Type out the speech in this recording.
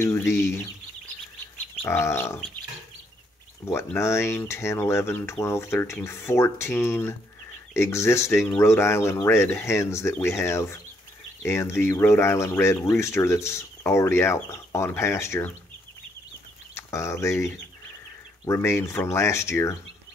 The, what, 9, 10, 11, 12, 13, 14 existing Rhode Island Red hens that we have, and the Rhode Island Red rooster that's already out on pasture. They remain from last year.